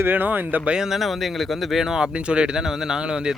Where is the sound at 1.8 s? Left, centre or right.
Centre.